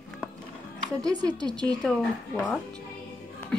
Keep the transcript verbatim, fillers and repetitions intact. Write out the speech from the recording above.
So this is digital watch.